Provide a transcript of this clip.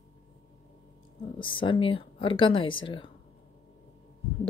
Сами органайзеры.